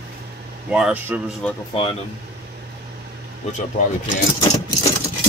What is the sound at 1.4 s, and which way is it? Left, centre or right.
Speech, centre.